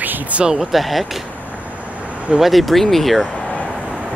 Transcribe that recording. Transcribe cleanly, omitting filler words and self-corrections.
Pizza? What the heck? Wait, why'd they bring me here?